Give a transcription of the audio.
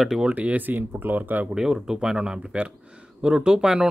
30 volt AC இன்புட்டில் work ஆகக்கூடிய ஒரு 2.1 ஆம்பிளிஃபயர். ஒரு 2.1.